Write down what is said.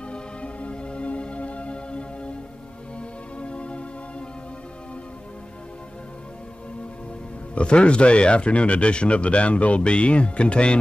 The Thursday afternoon edition of the Danville Bee contained